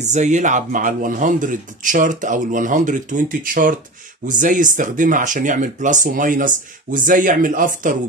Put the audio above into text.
إزاي يلعب مع ال 100 chart أو ال 120 chart، وازاي يستخدمها عشان يعمل plus و minus، وازاي يعمل after.